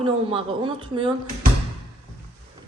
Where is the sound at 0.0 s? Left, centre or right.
Centre.